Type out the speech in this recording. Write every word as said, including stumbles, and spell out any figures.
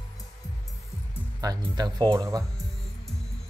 À, nhìn tăng phô rồi các bác.